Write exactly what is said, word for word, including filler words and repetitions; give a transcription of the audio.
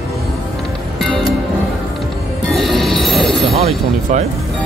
It's a Holly twenty-five.